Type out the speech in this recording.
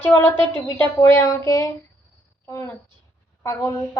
বলো তো টুপিটা পরে আমাকে কেমন লাগছে? পাগল।